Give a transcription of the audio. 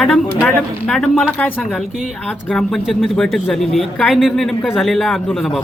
Madam madam madam, मला काय सांगाल की आज ग्रामपंचायतमध्ये बैठक झालेली आहे, काय निर्णय नेमका झालेला आहे आंदोलनाबाबत?